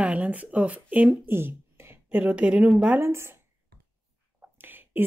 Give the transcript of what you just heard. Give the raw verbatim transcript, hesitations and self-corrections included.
Balance of M E. The rotating unbalance is